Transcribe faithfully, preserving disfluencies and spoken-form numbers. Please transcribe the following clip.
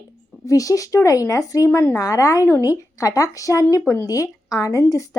విశిష్టుడైన శ్రీమన్నారాయణుని కటాక్షాన్ని పొంది ఆనందిస్తారు.